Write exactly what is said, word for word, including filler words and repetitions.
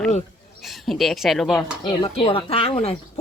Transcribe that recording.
เด็กใส่โลบอ เออมักถั่วมักค้างมันน่ะ.